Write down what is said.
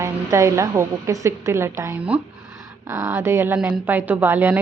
ಎಂತ ಇಲ್ಲ, ಹೋಗೋಕ್ಕೆ ಸಿಗ್ತಿಲ್ಲ ಟೈಮು. ಅದೇ ಎಲ್ಲ ನೆನಪಾಯಿತು, ಬಾಲ್ಯನೇ.